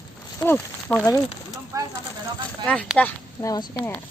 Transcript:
Makanya. Nah, dah. Nah, masukin ya.